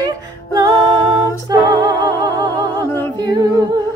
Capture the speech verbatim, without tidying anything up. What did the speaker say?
Loves all of you.